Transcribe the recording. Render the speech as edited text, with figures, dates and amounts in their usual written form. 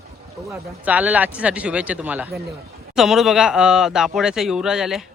बघू आता. चालेल, आजच्यासाठी शुभेच्छा तुम्हाला. धन्यवाद. समोर बघा, दापोड्याचे युवराज आले.